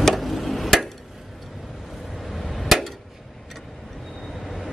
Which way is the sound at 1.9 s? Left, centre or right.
Centre.